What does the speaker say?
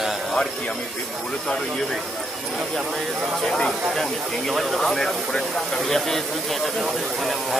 আর কি আমি বলে তো আরো ইয়ে হয়ে গেছে। ভেঙে ওখানে উপরে।